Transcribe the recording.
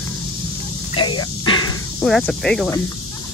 There you go. Oh, that's a big one.